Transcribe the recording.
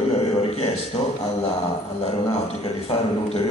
Aveva richiesto all'aeronautica di fare un ulteriore